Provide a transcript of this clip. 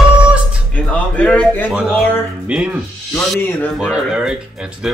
And I'm Eric, and you are Min. You are me, and I'm Eric. Eric. And today